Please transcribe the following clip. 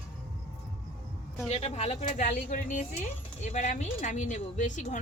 শিরাটা ভালো করে জালি করে নিয়েছি, এবার আমি নামিয়ে নেব। বেশি ঘন।